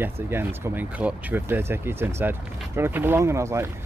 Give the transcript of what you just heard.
Yet again, has come in clutch with the ticket and said, do you want to come along? And I was like,